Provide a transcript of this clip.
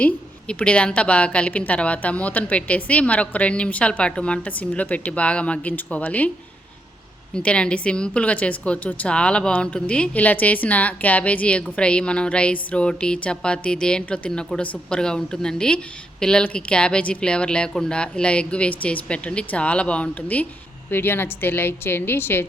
ఇప్పుడు ఇదంతా బాగా కలిపిన తర్వాత మూతను పెట్టేసి మరొక 2 నిమిషాల పాటు మంట సిమ్లో పెట్టి బాగా మగ్గించుకోవాలి. ఇంతేనండి, సింపుల్గా చేసుకోవచ్చు, చాలా బాగుంటుంది. ఇలా చేసిన cabbage egg fry మనం రైస్, రోటీ, చపాతీ దేంట్లో తిన్నా కూడా సూపర్గా ఉంటుందండి. పిల్లలకి క్యాబేజీ ఫ్లేవర్ లేకుండా ఇలా ఎగ్ వేసి చేసి పెట్టండి, చాలా బాగుంటుంది. వీడియో నచ్చితే లైక్ చేయండి, షేర్.